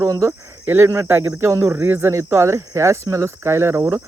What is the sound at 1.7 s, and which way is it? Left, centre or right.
Speech, right.